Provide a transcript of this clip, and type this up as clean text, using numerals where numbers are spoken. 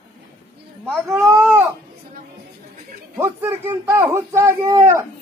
ಮಗಳು ಹುಚ್ಚರಿಗಿಂತ ಹುಚ್ಚಾಗಿ.